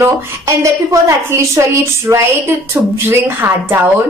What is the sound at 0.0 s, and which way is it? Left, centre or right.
A woman's voice, right.